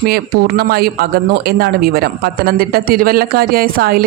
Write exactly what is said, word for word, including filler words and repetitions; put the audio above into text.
പൂർണ്ണമായും അകന്നു എന്നാണ് വിവരം. പത്തനംതിട്ട തിരുവല്ലക്കാരിയായ സായി.